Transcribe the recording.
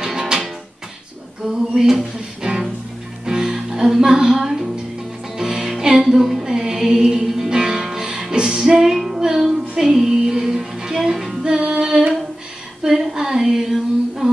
So I go with the flow of my heart and the way you say we'll be together, but I don't know.